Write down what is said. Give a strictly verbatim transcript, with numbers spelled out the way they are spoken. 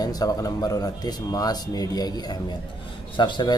सबक नंबर उनतीस, mass media की अहमियत। सबसे पहले।